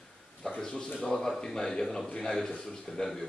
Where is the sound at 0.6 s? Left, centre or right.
Centre.